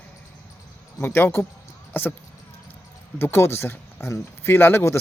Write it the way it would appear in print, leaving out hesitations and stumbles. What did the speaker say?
मग तेव्हा खूप असं दुःख होतं सर आणि फील अलग होतं.